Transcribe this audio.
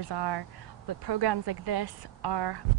Are, but programs like this are.